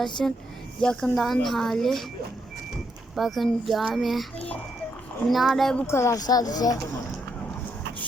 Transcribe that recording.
Yakından hali. Bakın cami. Minare bu kadar sadece.